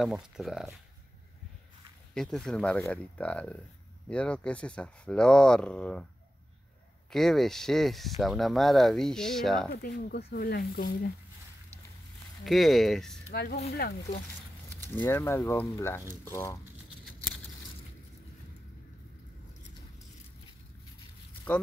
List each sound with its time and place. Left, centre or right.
0.0 s speech: centre
2.1 s speech: centre
7.1 s speech: centre
9.7 s speech: left
12.4 s speech: centre
13.3 s speech: left
14.8 s speech: centre